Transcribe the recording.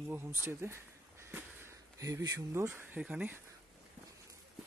হোমস্টেতে heavy সুন্দর এখানে।